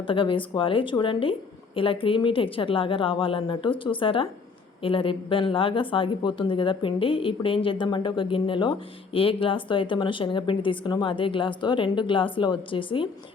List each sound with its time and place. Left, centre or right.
0.0 s a woman's voice: left